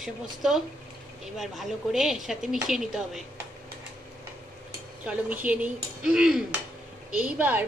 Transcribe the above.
পোস্ত এবার ভালো করে এর সাথে মিশিয়ে নিতে হবে। চলো মিশিয়ে নিই। এইবার।